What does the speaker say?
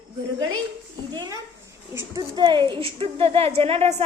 ಗುರುಗಳೇ, ಇದೇನು ಇಷ್ಟುದ್ದದ ಜನರ?